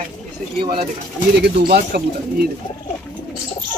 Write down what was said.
जैसे ये वाला देखा, ये देखिए दो बाज कबूतर, ये देखो।